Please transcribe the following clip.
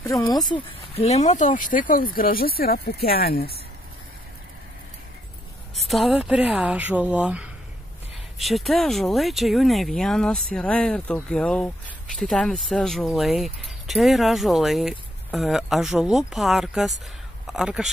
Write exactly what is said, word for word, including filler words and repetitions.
Prie mūsų klimato štai koks gražus yra pukenis. Stovi prie ąžuolo. Šitie ąžuolai, čia jų ne vienas, yra ir daugiau. Štai ten visi ąžuolai. Čia yra ąžuolai, ąžuolų parkas ar kažkas.